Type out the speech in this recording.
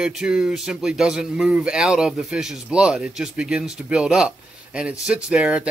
CO2 simply doesn't move out of the fish's blood. It just begins to build up, and it sits there at